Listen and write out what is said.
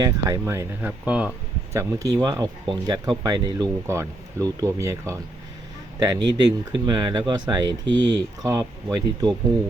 ก้ไขใหม่นะครับ ก็จากเมื่อกี้ว่าเอาห่วงยัดเข้าไปในรูก่อน รูตัวเมียก่อน แต่อันนี้ดึงขึ้นมาแล้วก็ใส่ที่ครอบไว้ที่ตัวผู้